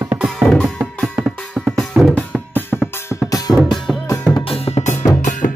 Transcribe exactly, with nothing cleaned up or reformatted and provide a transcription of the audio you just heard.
(no speech)